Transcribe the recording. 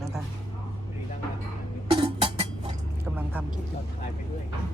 นะคะ กำลังทำคลิปอยู่ ถ่ายไปด้วย